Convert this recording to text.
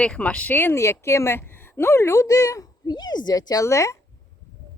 Тих машин, якими, ну, люди їздять, але.